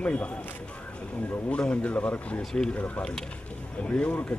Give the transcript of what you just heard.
உண்மைதான். உங்கள் ஊடகங்களில் வரக்கூடிய செய்திகளை பாருங்கள். ஒரே ஒரு கட்சி.